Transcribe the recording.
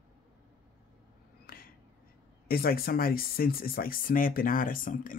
It's like somebody's sense is like snapping out of something.